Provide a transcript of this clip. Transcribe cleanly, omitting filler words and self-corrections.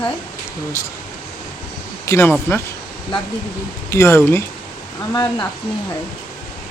হয়। কি নাম আপনার? লাভলি বিবি। কি হয় উনি? আমার নাতনি হয়।